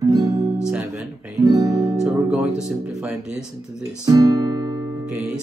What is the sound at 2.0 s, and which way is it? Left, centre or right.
Speech, centre.